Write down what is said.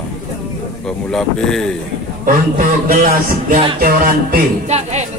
Pemula B. Untuk kelas gacoran B.